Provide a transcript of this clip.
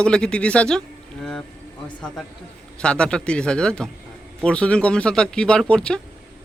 ওগুলো কি 30 আছে? 7-8টা। 7-8টা 30 আছে, তাই তো? পরশু দিন কম্বিনেশনটা কী বার পড়ছে?